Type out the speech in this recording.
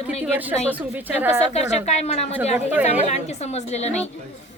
किती वर्षापासून बिचारा नेमकं सरकारच्या काय मनामध्ये आहे हेच आम्हाला आणखी समजलेलं नाही.